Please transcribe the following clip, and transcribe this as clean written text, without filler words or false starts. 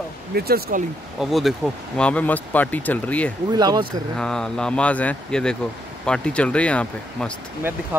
Nature's calling. और वो देखो वहाँ पे मस्त पार्टी चल रही है, वो भी लामाज कर रहे हैं। हाँ लामाज हैं, ये देखो पार्टी चल रही है यहाँ पे मस्त। मैं दिखा।